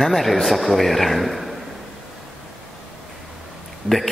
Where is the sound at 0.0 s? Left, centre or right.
Centre.